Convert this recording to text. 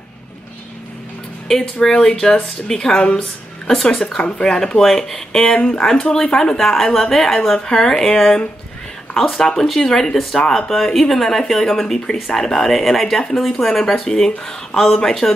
It's really just becomes a source of comfort at a point, and I'm totally fine with that. I love it. I love her, and I'll stop when she's ready to stop, but even then I feel like I'm gonna be pretty sad about it, and I definitely plan on breastfeeding all of my children.